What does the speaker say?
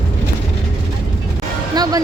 ನಾವು.